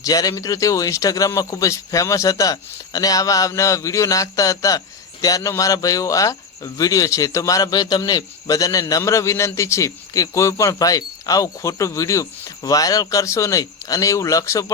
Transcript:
જ્યારે મિત્રો તેઓ ઇન્સ્ટાગ્રામમાં ખૂબ જ ફેમસ હતા અને આવા અવનવા વિડીયો નાખતા હતા, ત્યારનો મારા ભાઈઓ આ વિડીયો છે. તો મારા ભાઈઓ, તમને બધાને નમ્ર વિનંતી છે કે કોઈ પણ ભાઈ આવો ખોટો વિડીયો વાયરલ કરશો નહીં અને એવું લખશો પણ.